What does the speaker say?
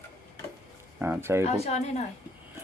ใส่ เอาช้อนให้หน่อย